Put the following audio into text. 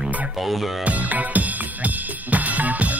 Over.